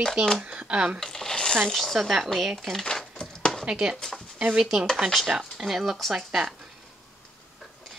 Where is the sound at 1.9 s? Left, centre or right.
Centre.